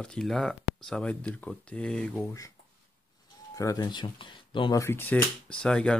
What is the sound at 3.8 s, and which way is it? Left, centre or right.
Speech, left.